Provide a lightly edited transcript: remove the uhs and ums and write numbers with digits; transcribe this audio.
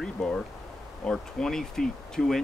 Rebar are 20 feet 2 inches.